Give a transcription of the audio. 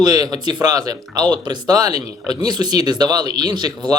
Оці фрази. А от при Сталіні одні сусіди здавали інших.